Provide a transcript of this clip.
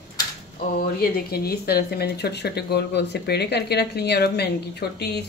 और ये देखें जी, इस तरह से मैंने छोटे छोटे गोल गोल से पेड़े करके रख लिए हैं। और अब मैं इनकी छोटी